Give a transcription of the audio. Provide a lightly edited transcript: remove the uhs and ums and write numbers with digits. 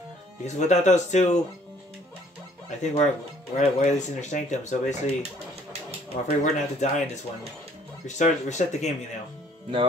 Because without those two, I think we're at Wily's Inner Sanctum. So basically, I'm afraid we're gonna have to die in this one. Reset the game, you know. No.